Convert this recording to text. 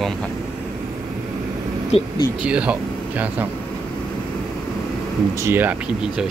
光牌，电力接头加上5节啦，PP 车。